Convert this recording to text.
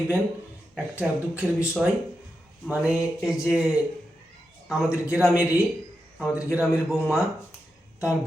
দেখবেন একটা দুঃখের বিষয়, মানে এই যে আমাদের গ্রামের বৌমা, তার।